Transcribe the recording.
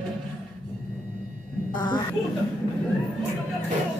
Puta!